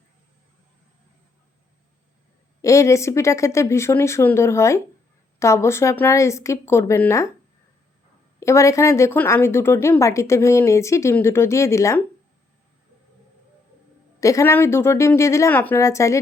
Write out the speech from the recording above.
এই রেসিপিটা খেতে ভীষণই সুন্দর হয়, তো অবশ্যই আপনারা স্কিপ করবেন না। এবার এখানে দেখুন আমি দুটো ডিম বাটিতে ভেঙে নিয়েছি, ডিম দুটো দিয়ে দিলাম। তো এখানে আমি দুটো ডিম দিয়ে দিলাম, আপনারা চাইলে